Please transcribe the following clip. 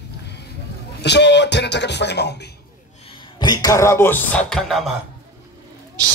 Njoo wote, nataka tufanye maombi. Rikarabo sakanama.